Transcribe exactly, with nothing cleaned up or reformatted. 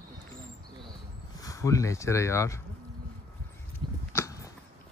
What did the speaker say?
Full nature है यार।